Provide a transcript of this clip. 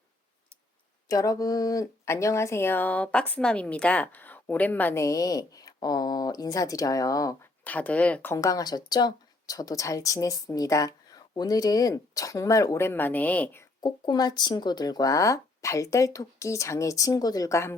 여러분, 안녕하세요. 박스맘입니다. 오랜만에 인사드려요. 다들 건강하셨죠? 저도 잘 지냈습니다. 오늘은 정말 오랜만에 꼬꼬마 친구들과 발달토끼 장애 친구들과